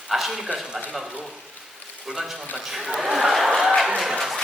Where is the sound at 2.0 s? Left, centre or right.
Centre.